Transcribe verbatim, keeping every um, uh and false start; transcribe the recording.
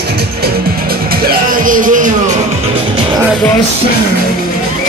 Tranquilo, a gozar.